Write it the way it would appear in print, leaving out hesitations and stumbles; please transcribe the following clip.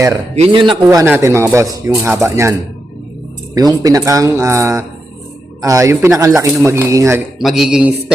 Yun yung nakuha natin, mga boss, yung haba niyan. Yung pinakang laki ng magiging.